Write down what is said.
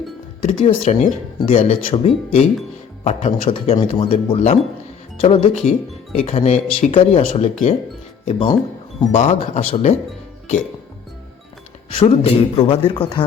তৃতীয় শ্রেণীর দেয়ালের ছবি এই পাঠ্যাংশ থেকে আমি তোমাদের বললাম। চলো দেখি এখানে শিকারী আসলে কে এবং বাঘ আসলে কে। শুরুতে প্রবাদের কথা।